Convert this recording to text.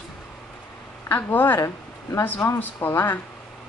Agora, nós vamos colar.